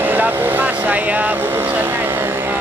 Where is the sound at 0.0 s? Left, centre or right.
Right.